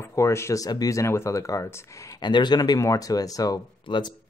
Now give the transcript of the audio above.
Of course, just abusing it with other cards. And there's going to be more to it, so let's